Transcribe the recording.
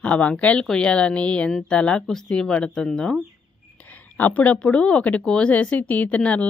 ఆ వంకాయలు కొయ్యాలని ఎంతలా కుస్తీ పడుతుందో. అప్పుడప్పుడు ఒకటి కోసేసి తీతినర.